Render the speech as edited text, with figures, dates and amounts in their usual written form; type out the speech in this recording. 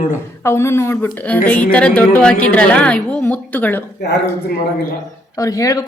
ಅವನು ನೋಡ್ಬಿಟ್ಟು ಅದೇ ಈ ಥರ ದೊಡ್ಡ ಹಾಕಿದ್ರಲ್ಲ, ಇವು ಮುತ್ತುಗಳು. ಯಾರು ಇದನ್ನ ಮಾಡಂಗಿಲ್ಲ. ಅವ್ರಿಗೆ ಹೇಳ್ಬೇಕು.